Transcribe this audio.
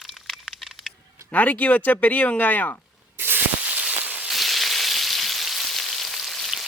நறுக்கி வச்ச பெரிய வெங்காயம்.